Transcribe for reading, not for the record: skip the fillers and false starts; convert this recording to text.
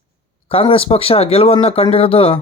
ಕಾಂಗ್ರೆಸ್ ಪಕ್ಷ ಗೆಲುವನ್ನು ಕಂಡಿರೋದು.